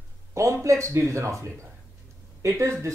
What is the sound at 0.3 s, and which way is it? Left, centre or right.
Speech, right.